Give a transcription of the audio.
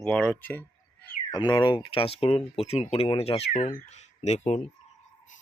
বার হচ্ছে। আপনারাও চাষ করুন, প্রচুর পরিমাণে চাষ করুন, দেখুন।